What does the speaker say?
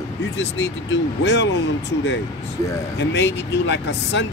You just need to do well on them 2 days. Yeah. And maybe do like a Sunday.